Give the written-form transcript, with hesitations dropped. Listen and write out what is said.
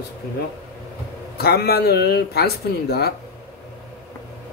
스푼이요. 간마늘 반 스푼입니다.